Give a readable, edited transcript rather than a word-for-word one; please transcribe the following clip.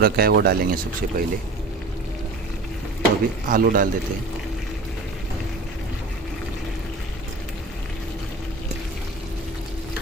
रखा है वो डालेंगे सबसे पहले। तो अभी आलू डाल देते हैं।